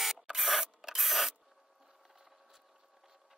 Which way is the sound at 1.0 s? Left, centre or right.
Centre.